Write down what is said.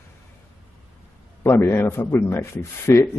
Blow me down if it wouldn't actually fit.